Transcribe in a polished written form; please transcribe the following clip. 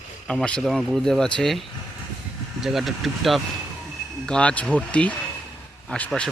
আমার সাথে আমার গুরুদেব আছে। জায়গাটা টুপটাপ গাছ ভর্তি, আশপাশে।